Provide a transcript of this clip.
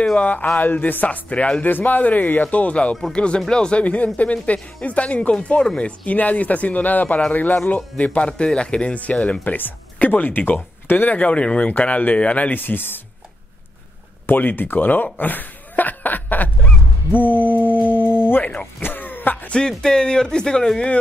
Lleva al desastre, al desmadre y a todos lados, porque los empleados evidentemente están inconformes y nadie está haciendo nada para arreglarlo de parte de la gerencia de la empresa. ¿Qué político? Tendría que abrirme un canal de análisis político, ¿no? Bueno, si te divertiste con el video,